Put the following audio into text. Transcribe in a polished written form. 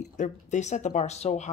They set the bar so high.